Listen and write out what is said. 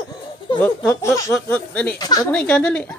Walk, walk, walk, walk, walk. Dali. Walk na ikaw, dali.